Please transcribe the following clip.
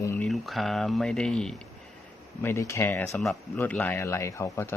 องค์นี้ลูกค้าไม่ได้แคร์สำหรับลวดลายอะไรเขาก็จะ